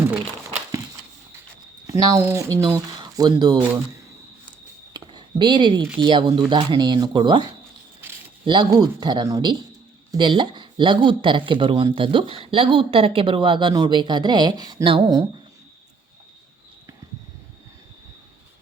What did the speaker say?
ಕಾಣ್ಬೋದು. ನಾವು ಇನ್ನು ಒಂದು ಬೇರೆ ರೀತಿಯ ಒಂದು ಉದಾಹರಣೆಯನ್ನು ಕೊಡುವ. ಲಘು ಉತ್ತರ ನೋಡಿ, ಇದೆಲ್ಲ ಲಘು ಉತ್ತರಕ್ಕೆ ಬರುವಂಥದ್ದು. ಲಘು ಉತ್ತರಕ್ಕೆ ಬರುವಾಗ ನೋಡಬೇಕಾದ್ರೆ ನಾವು.